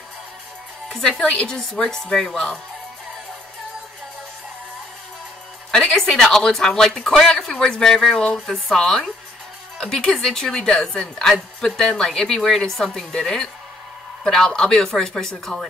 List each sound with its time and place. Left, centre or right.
0.8 s speech: centre
1.2 s a woman's voice: left
1.5 s speech: centre
5.7 s music: centre
5.9 s speech: centre